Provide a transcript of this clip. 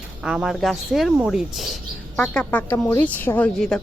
আমার গাছের মরিচ, পাকা পাকা মরিচ সহযোগিতা।